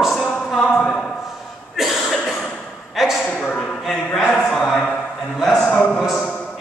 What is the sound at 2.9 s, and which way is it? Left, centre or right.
Speech, centre.